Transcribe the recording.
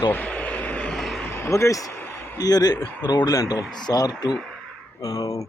കേട്ടോ. അപ്പോൾ ഗൈസ്, ഈ ഒരു റോഡിലാണ് കേട്ടോ സാർ ടു.